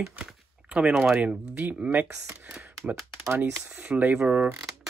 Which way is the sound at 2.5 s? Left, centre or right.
Centre.